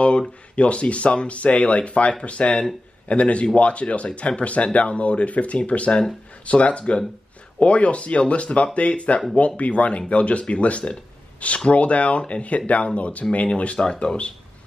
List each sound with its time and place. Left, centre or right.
0.6 s speech: left